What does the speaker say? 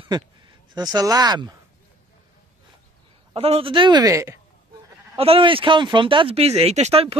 That's a lamb. I don't know what to do with it. I don't know where it's come from. Dad's busy. Just don't put.